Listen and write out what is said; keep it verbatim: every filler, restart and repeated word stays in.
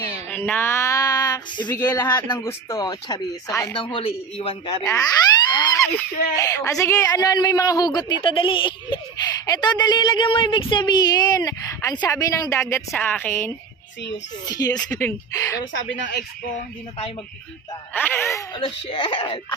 Naks! Ibigay lahat ng gusto, Charis. Sa Ay. bandang huli, iiwan ka rin. Ah! Ay, shit! Ah, sige, ano may mga hugot dito, dali. Ito, dali, lagyan mo ibig sabihin. Ang sabi ng dagat sa akin, See you soon. See you soon. Pero sabi ng ex ko, hindi na tayo magkikita. Ano, shit!